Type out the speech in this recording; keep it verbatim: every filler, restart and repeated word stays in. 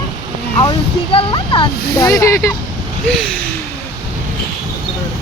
ಅವಳು ಸಿಗಲ್ಲ, ನಾನು ಬಿಡಲ್ಲ.